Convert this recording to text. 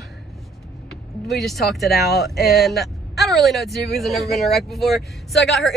We just talked it out, and I don't really know what to do because I've never been in a wreck before. So I got her.